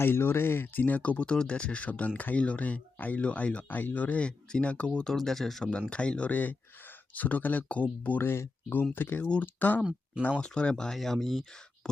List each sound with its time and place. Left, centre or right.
0.0 s speech: left; by 5.1 s centre
5.1 s speech: centre
5.9 s speech: centre
8.2 s speech: left
10.4 s speech: centre